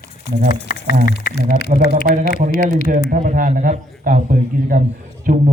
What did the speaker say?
นะครับ นะครับลำดับต่อไปนะครับขออนุญาตเรียนเชิญท่านประธานนะครับ กล่าวเปิดกิจกรรมชุมนุม